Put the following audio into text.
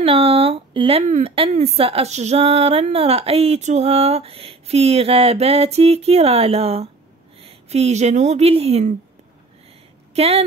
أنا لم أنس أشجارا رأيتها في غابات كيرالا في جنوب الهند. كان.